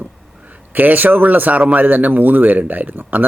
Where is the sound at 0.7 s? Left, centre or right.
Right.